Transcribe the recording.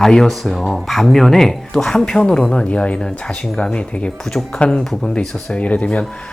아이였어요. 반면에 또 한편으로는 이 아이는 자신감이 되게 부족한 부분도 있었어요. 예를 들면